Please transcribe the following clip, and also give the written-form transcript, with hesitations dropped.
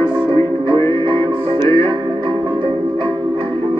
Sweet way of saying.